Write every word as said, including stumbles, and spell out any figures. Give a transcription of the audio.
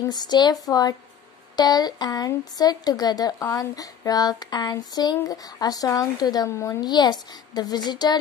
Stay for tell and sit together on rock and sing a song to the moon. Yes, the visitor.